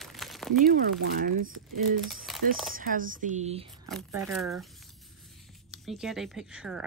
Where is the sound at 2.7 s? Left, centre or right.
Right.